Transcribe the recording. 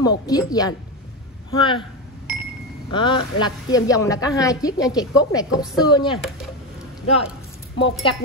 Một chiếc dành hoa. Đó, là dòng là có hai chiếc nha chị, cốt này cốt xưa nha. Rồi một cặp.